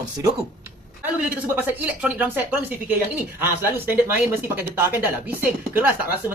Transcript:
Sudoku. Lalu bila kita sebut pasal electronic drum set, korang mesti fikir yang ini. Ha, selalu standard main mesti pakai getah kan, dah lah bising, keras, tak rasa.